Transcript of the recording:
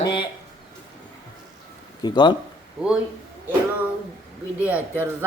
কি কন? ওই এনো বিডিয়া।